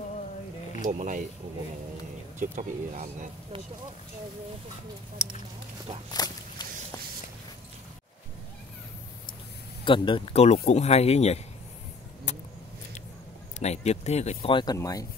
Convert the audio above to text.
Mồm này trước cho bị làm này. Cần đơn câu lục cũng hay ấy nhỉ. Này tiếc thế cái toi cần máy.